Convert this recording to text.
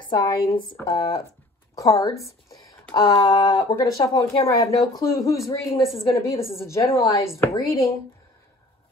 Signs cards. We're going to shuffle on camera. I have no clue whose reading this is going to be. This is a generalized reading.